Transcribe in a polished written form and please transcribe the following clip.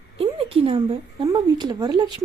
இன்னைக்கு நாம் நம்ம வீட்டில் வரலட்சுமி.